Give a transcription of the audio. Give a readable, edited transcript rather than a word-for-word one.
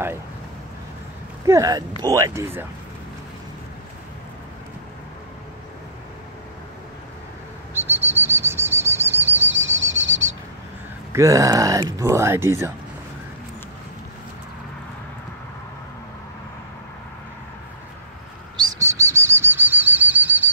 Good boy, Diesel. Good boy, Diesel.